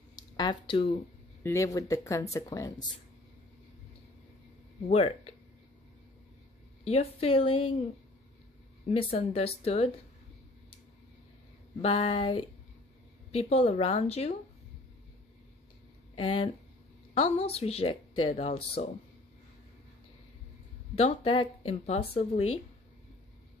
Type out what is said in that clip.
have to live with the consequence. Work. You're feeling misunderstood by people around you and almost rejected also. Don't act impulsively.